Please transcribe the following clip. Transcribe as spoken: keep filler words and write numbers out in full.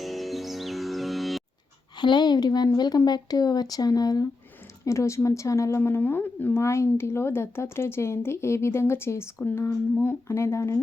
Hello everyone, welcome back to our channel. ఈరోజు మన ఛానల్లో మనము మా ఇంటిలో దత్తాత్రేయ జయంతి ఏ విధంగా చేసుకున్నాము అనే దానిని.